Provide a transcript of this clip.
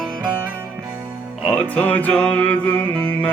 Atacaktın.